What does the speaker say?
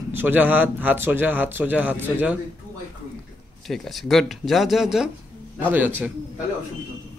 সোজা হাত, হাত সোজা, হাত সোজা, হাত সোজা। ঠিক আছে, গুড। যা যা যা, ভালো যাচ্ছে। তাহলে অসুবিধা।